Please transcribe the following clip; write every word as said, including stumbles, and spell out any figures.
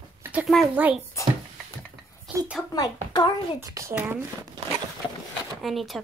He took my light. He took my garbage can. And he took